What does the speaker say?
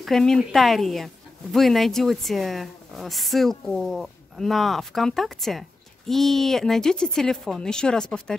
Комментарии вы найдете ссылку на ВКонтакте и найдете телефон. Еще раз повторю.